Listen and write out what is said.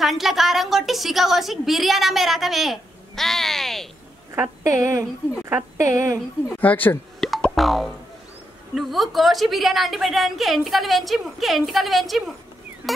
కంట్ల కారం కొట్టి శిఖ కోసి బిర్యానీ అమ్మే రకమే. కట్టే కట్టే. యాక్షన్. నువ్వు కోసి బిర్యానీ అండి పెట్టడానికి ఎంటికలు పెంచి.